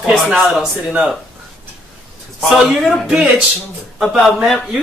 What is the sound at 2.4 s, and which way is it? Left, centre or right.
Speech, centre.